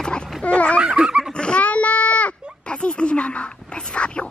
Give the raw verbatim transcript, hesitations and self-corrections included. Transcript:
Mama. Das ist nicht Mama, das ist Fabio.